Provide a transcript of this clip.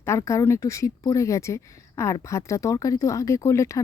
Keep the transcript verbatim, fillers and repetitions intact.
তার কারণ একটু শীত পড়ে গেছে, আর ভাতটা তরকারি তো আগে করলে ঠান্ডা।